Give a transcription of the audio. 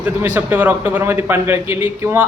तर तुम्ही सप्टेंबर ऑक्टोबरमध्ये पानगळ केली किंवा.